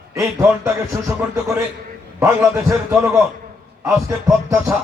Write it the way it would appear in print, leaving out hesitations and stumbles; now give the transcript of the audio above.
এই দলটাকে সুসংগঠিত করে বাংলাদেশের জনগণ আজকে প্রত্যাশা।